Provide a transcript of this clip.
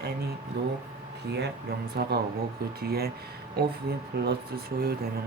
any, no 뒤에 명사가 오고 그 뒤에 of 플러스 소유 대명사.